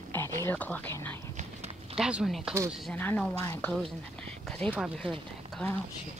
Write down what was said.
At 8 o'clock at night. That's when it closes, and I know why it closes, because they probably heard that clown shit.